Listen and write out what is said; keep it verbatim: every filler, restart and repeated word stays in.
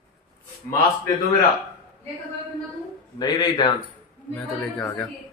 Mask दे दो मेरा। नहीं रही ध्यान। मैं तो लेके आ गया।